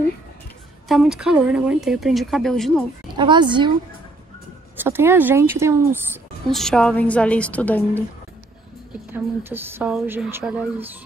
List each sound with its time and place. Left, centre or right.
0.8 s speech: centre
3.2 s a woman's voice: centre
4.7 s a woman's voice: centre
9.1 s a woman's voice: centre